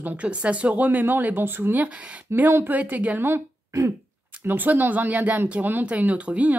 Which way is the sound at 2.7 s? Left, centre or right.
Right.